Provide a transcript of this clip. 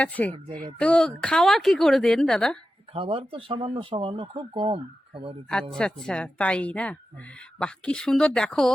আছে। তো খাওয়ার কি করে দেন দাদা? খাবার তো সামান্য সামান্য, খুব কম খাবার। আচ্ছা আচ্ছা, তাই না? বাহ, কি সুন্দর দেখো।